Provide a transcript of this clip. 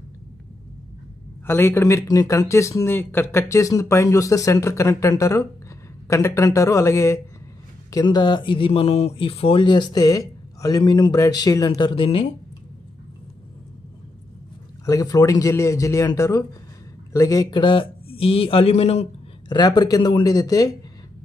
అలాగే ఇక్కడ మీరు నేను కనెక్ట్ చేసింది కట్ చేసింది పైన చూస్తే సెంటర్ కనెక్ట్ అంటారు, కండక్టర్ అంటారు. అలాగే కింద ఇది మనం ఈ ఫోల్డ్ చేస్తే aluminium bread shield అంటారు దీన్ని. అలాగే ఫ్లోటింగ్ జెల్లీ అంటారు. అలాగే ఇక్కడ ఈ అల్యూమినియం ర్యాపర్ కింద ఉండేదైతే